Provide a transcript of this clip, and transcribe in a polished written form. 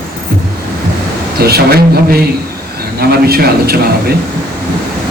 তো স্বাভাবিকভাবেই নানা বিষয়ে আলোচনা হবে।